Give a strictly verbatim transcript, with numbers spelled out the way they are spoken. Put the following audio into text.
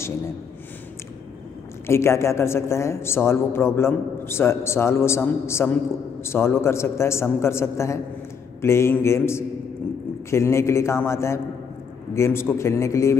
है। ये क्या क्या कर सकता है? Solve problem, solve sum, sum solve कर सकता है, सम कर सकता है। प्लेइंग गेम्स, खेलने के लिए काम आता है, गेम्स को खेलने के लिए।